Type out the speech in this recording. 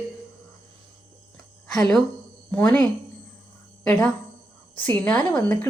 Hello മോനെ, എടാ സിനാന വന്നിട്ട്.